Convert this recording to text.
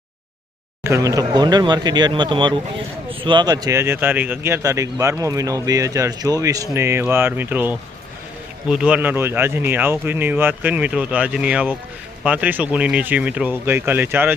ખેડૂત મિત્રો, ગોંડલ માર્કેટ યાર્ડમાં તમારું સ્વાગત છે. આજે તારીખ 11 તારીખ 12મો મહિનો 2024ને વાર મિત્રો બુધવારના રોજ આજની આવકની વાત કરીએ મિત્રો, તો આજની આવક 3500 ગુણીની છે મિત્રો. ગઈકાલે ચાર.